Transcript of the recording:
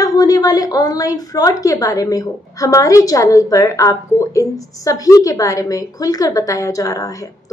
होने वाले online fraud के बारे में हो, हमारे चैनल पर आपको इन सभी के बारे में खुलकर बताया जा रहा है।